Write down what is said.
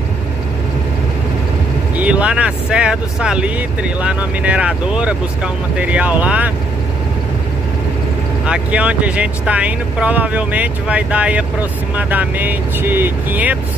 Ir lá na Serra do Salitre, lá na mineradora, buscar um material lá. Aqui onde a gente está indo, provavelmente vai dar aí aproximadamente 500